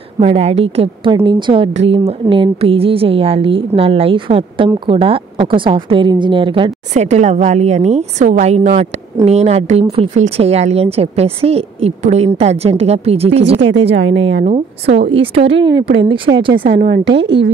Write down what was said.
మా డాడీకి ఎప్పటి నుంచో డ్రీమ్, నేను పీజీ చేయాలి, నా లైఫ్ మొత్తం కూడా ఒక సాఫ్ట్వేర్ ఇంజనీర్గా సెటిల్ అవ్వాలి అని. So why not, నేను ఆ డ్రీమ్ ఫుల్ఫిల్ చేయాలి అని చెప్పేసి ఇప్పుడు ఇంత అర్జెంటుగా పీజీకి అయితే జాయిన్ అయ్యాను. సో ఈ స్టోరీ నేను ఇప్పుడు ఎందుకు షేర్ చేశాను అంటే ఈ